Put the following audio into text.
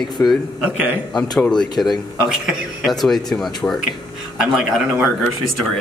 Food. Okay. I'm totally kidding. Okay. That's way too much work. Okay. I'm like, I don't know where a grocery store